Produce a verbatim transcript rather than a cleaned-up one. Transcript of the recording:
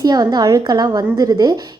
ஈஸியாக வந்து அழுக்கெல்லாம் வந்துடுது.